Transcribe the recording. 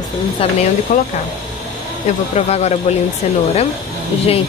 Não sabe nem onde colocar. Eu vou provar agora o bolinho de cenoura. Gente,